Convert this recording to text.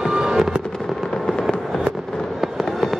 (no speech)